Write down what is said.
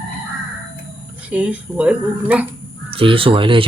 สีสวยดูนะ สีสวยเลย